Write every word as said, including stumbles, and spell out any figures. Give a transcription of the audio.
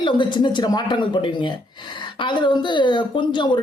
வந்து சின்ன சின்ன மாற்றங்கள் பண்ணுவீங்க. அதில் வந்து கொஞ்சம் ஒரு.